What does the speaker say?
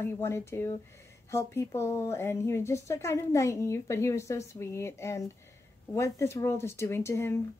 He wanted to help people, and he was just so kind of naive, but he was so sweet. And what this world is doing to him.